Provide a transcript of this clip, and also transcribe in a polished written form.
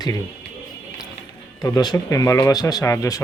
3। তো দর্শক, প্রেম ভালোবাসা সাহায্য।